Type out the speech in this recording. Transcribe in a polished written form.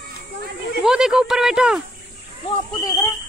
वो देखो ऊपर बैठा, वो आपको देख रहा है।